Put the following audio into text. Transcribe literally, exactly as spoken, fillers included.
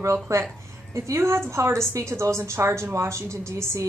Real quick. If you had the power to speak to those in charge in Washington, D C,